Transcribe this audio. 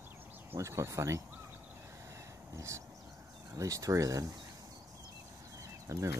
What's quite funny is at least three of them are mirrors.